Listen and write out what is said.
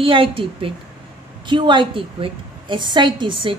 P-I-T pit, Q-I-T quit, S-I-T sit.